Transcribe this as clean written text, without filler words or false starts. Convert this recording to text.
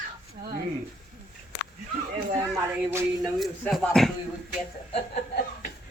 એ મારે એવું નવી બાપુ એવું કે છે.